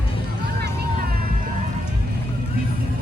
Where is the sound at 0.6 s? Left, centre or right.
Right.